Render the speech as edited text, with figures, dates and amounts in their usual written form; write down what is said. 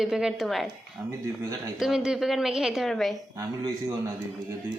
দুই প্যাকেট তোমার। আমি দুই প্যাকেট খাইতে। তুমি দুই প্যাকেট ম্যাগি খাইতে পারবে? আমি লইছি না দুই প্যাকেট।